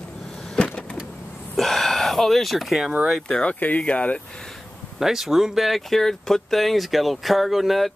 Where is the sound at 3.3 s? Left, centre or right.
Left.